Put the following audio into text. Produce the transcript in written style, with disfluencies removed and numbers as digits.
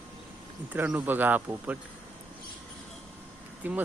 मित्रांनो, बघा हा पोपट किती मस्त.